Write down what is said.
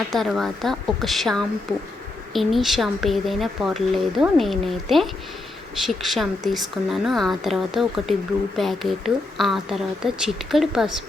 ఆ తర్వాత ఒక shampoo, any shampoo ఏదైనా పర్లేదు, నేనైతే షిక్ షాంపూ తీసుకున్నాను. ఆ తర్వాత ఒకటి బ్లూ ప్యాకెట్, ఆ తర్వాత చిటికెడు పసుపు.